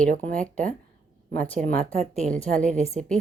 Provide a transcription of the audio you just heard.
এরকম একটা মাছের মাথার তেল ঝালের রেসিপি।